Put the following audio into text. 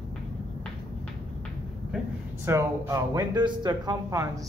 Okay, so when does the compound